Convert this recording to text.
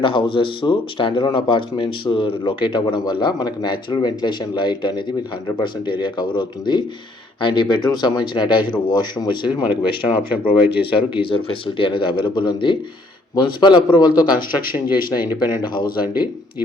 Houses, standalone apartments locate అవ్వడం వల్ల మనకు natural ventilation, light అనేది మీకు 100% ఏరియా కవర్ అవుతుంది. అండ్ ఈ బెడ్రూమ్ సంబంధించిన అటాచ్డ్ వాష్రూమ్ వచ్చేసి మనకు western option provide చేశారు. గీజర్ ఫెసిలిటీ అనేది అవైలబుల్ ఉంది. మున్సిపల్ అప్రూవల్తో కన్స్ట్రక్షన్ చేసిన ఇండిపెండెంట్ హౌస్ అండి. ఈ.